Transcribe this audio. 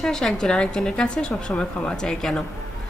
একজন আরেকজনের কাছে সবসময় ক্ষমা চায় কেন?